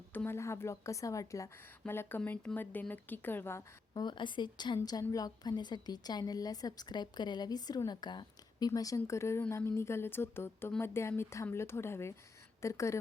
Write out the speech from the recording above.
तुम्हाला हा ब्लॉग कसा वाटला मला कमेंटमध्ये नक्की कळवा व असे छान छान ब्लॉग पाहण्यासाठी चॅनलला सबस्क्राईब करायला विसरू नका. भीमाशंकरवरून आम्ही निघालोच होतो, तो मध्ये आम्ही थांबलो थोडा वेळ. तर.